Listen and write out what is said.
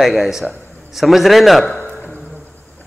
पाएगा ऐसा। समझ रहे हैं ना आप?